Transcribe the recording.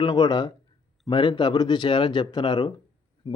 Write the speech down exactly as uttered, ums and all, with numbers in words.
కూడా మరింత అభివృద్ధి చేయాలని చెప్తున్నారు.